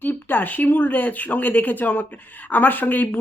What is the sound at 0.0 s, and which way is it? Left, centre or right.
Speech, left.